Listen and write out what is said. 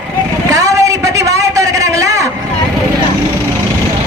காவேரி பத்தி வாயை திறக்கிறாங்களா?